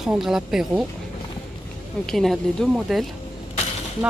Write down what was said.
Prendre l'apéro. كاين هاد les deux modèles.